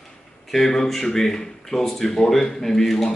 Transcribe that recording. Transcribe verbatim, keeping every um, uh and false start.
Cable should be close to your body, maybe one.